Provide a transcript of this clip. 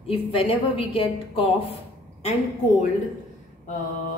If whenever we get cough and cold,